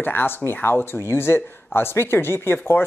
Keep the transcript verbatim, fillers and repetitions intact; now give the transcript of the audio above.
To ask me how to use it. Uh, speak to your G P, of course.